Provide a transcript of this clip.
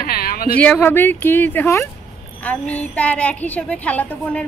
জিয়া ভাবির কি হন? আমি তার এক হিসেবে খালাতো বোনের।